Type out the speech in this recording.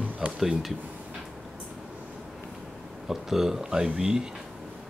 After IV.